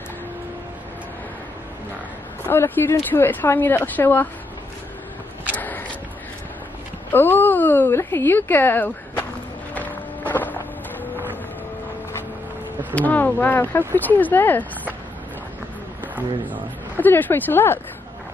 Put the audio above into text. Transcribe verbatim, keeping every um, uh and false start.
Oh, look, you're doing two at a time, you little show off. Oh, look at you go. Oh wow, how pretty is this? Really nice. I don't know which way to look.